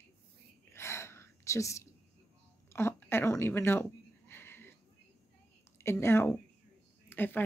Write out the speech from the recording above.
Just, I don't even know. And now I find